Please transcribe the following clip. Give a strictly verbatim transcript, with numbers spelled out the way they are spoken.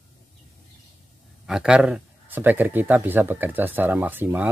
Agar speaker kita bisa bekerja secara maksimal.